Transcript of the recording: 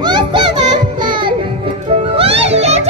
Q'usa maqtalla.